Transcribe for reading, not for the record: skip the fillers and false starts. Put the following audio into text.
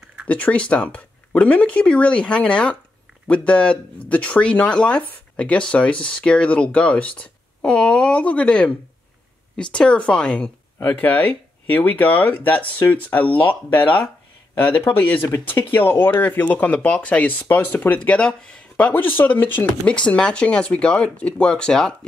The tree stump. Would a Mimikyu be really hanging out with the tree nightlife? I guess so. He's a scary little ghost. Oh, look at him. He's terrifying. Okay, here we go. That suits a lot better. There probably is a particular order if you look on the box how you're supposed to put it together. But we're just sort of mix and matching as we go. It works out.